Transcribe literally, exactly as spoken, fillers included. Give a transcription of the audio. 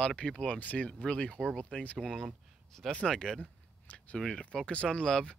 Lot of people, I'm seeing really horrible things going on. So that's not good. So we need to focus on love.